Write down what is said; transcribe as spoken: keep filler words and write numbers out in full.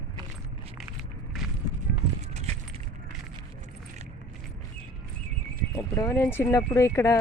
ఎప్పుడో నేను చిన్నప్పుడు ఇక్కడ.